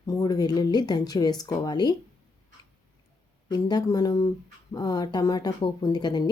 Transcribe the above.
3 వెల్లుల్లి దంచి వేసుకోవాలి. ఇందాక మనం టమాటా పోపు ఉంది కదండి.